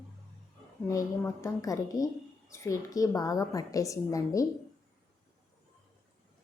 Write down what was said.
నెయ్యి మొత్తం కరిగి స్వీట్కి బాగా పట్టేసిందండి.